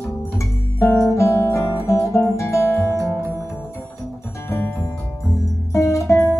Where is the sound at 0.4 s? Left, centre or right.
Left.